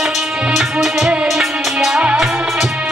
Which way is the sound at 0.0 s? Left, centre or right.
Centre.